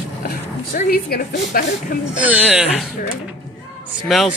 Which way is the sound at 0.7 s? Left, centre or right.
Left.